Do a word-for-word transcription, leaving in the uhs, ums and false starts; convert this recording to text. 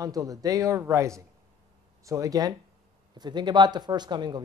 Until the day of rising. So again, if you think about the first coming of